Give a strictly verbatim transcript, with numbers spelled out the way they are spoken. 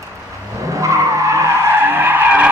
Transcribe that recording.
(no speech)